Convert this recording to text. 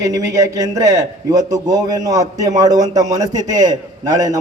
ನಿಮಗೆ ಯಾಕೆಂದ್ರೆ ಇವತ್ತು ಗೋವನ್ನು ಹತ್ಯೆ ಮಾಡುವಂತ ಮನಸ್ಥಿತಿ ನಾಳೆ.